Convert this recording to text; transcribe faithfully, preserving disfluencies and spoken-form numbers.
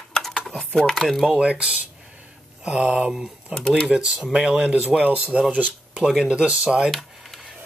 A four pin Molex. Um, I believe it's a male end as well, so that'll just plug into this side.